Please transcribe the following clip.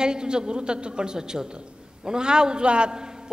तुमचं गुरुतत्व पण स्वच्छ होतं. म्हणून हा उजवा हात.